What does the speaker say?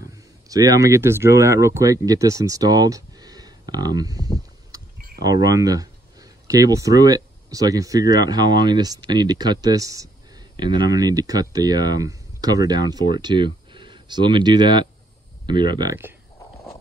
So yeah, I'm gonna get this drilled out real quick and get this installed. I'll run the cable through it so I can figure out how long I need to cut this, and then I'm gonna need to cut the cover down for it too. So let me do that. I'll be right back.